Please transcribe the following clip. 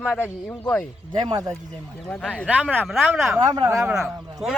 માતાજી એમ કોઈ. જય માતાજી, જય માતાજી. રામ રામ રામ રામ. રામ રામ રામ રામ.